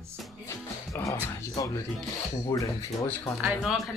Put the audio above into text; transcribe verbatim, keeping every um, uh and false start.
Oh, you got bloody wooden floors, you can't even. I know, can.